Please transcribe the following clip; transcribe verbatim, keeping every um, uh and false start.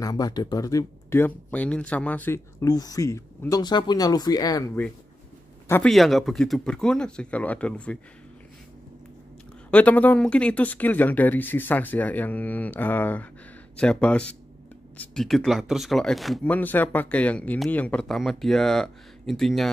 Nambah deh, berarti dia mainin sama si Luffy. Untung saya punya Luffy N W. Tapi ya nggak begitu berguna sih kalau ada Luffy. Oke teman-teman, mungkin itu skill yang dari si Shanks ya, yang uh, saya bahas sedikit lah. Terus kalau equipment saya pakai yang ini. Yang pertama dia intinya.